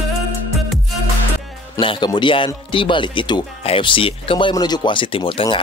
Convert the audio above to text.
Nah, kemudian di balik itu, AFC kembali menunjuk wasit Timur Tengah.